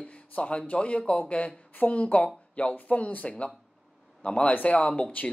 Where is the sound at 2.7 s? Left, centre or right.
Left.